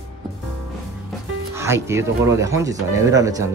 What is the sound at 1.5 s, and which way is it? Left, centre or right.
Speech, centre.